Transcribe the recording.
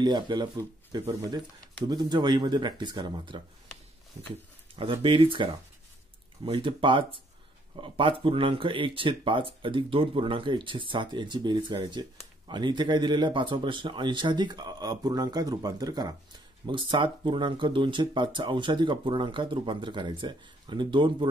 आपल्याला पेपरमध्ये, तुम्ही तुमच्या वहीमध्ये प्रॅक्टिस करा मात्र. ओके, आता बेरीज करा. मग इथे 5.1/5 अधिक 2.1/7 यांची बेरीज करायची. आणि इथे काय दिलेलं आहे पाचवा प्रश्न, अंशाधिक अपूर्णांकात रूपांतर करा. मग 7.2/5 अंशाधिक अपूर्णांकात रूपांतर करायचं आहे आणि 2.